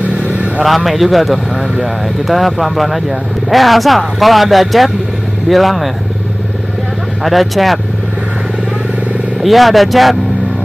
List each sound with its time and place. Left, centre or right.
0.0 s vehicle: right
0.7 s speech: centre
7.2 s speech: centre
9.4 s speech: centre